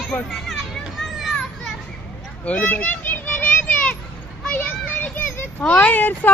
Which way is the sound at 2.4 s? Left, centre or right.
Centre.